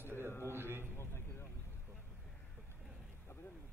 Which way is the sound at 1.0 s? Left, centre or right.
Left.